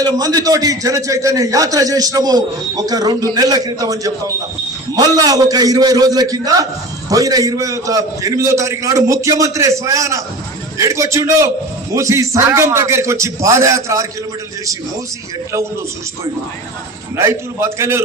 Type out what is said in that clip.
మందితోటి జన చైతన్య యాత్ర చేసినాము ఒక 2 నెలల క్రితం అని చెప్తా ఉన్నా. మళ్ళా ఒక 20 రోజుల కింద పోయిన 28వ తారీఖు నాడు ముఖ్యమంత్రి స్వయాన ఏడుకొచ్చిండు, మూసీ సంఘం దగ్గరికి వచ్చి పాదయాత్ర 6 కిలోమీటర్లు చేసి మూసీ ఎట్లా ఉందో చూసిపోయిండు. రైతులు బతకలేరు.